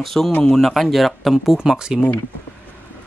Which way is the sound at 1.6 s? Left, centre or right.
Centre.